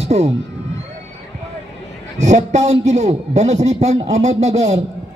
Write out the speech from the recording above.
57 kilo Dhanashree fund Ahmednagar.